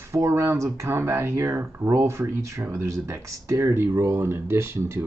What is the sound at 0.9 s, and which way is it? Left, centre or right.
Speech, right.